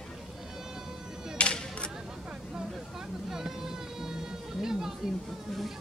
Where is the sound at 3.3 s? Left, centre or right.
Centre.